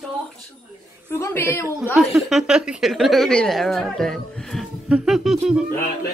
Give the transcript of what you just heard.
We're going to be here all day. You're going to be there all day. Right.